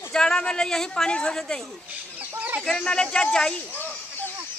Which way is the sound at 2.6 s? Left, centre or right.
Centre.